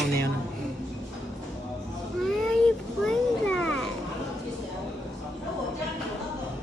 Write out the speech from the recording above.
Leona. Why are you playing that?